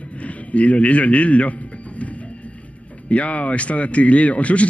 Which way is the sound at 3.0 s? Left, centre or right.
Left.